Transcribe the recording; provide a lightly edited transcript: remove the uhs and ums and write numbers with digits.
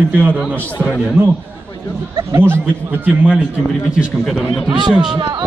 Олимпиада в нашей стране. Ну, может быть, вот тем маленьким ребятишкам, которые на плечах.